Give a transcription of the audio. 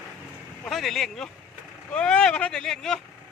บ่ทันได้เลี้ยงอยู่ เฮ้ย บ่ทันได้เลี้ยงอยู่